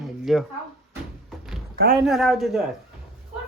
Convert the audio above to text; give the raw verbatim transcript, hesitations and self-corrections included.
લ્યો, કાંઈ ન રાવ દીધો.